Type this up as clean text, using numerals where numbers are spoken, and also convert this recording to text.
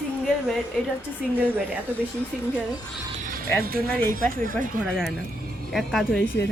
Single bed, এটা হচ্ছে single bed, এত বেশি সিঙ্গেল, একজন আর এই পাশ ওই পাশ ঘোরা যায় না, এক কাজ হয়ে শুয়ে।